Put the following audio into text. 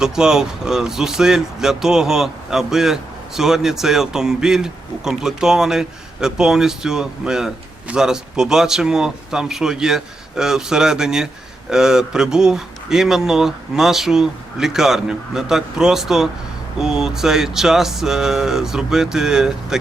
Доклав зусиль для того, аби сьогодні цей автомобіль укомплектований повністю. Ми зараз побачимо там, що є всередині, прибув іменно в нашу лікарню. Не так просто у цей час зробити.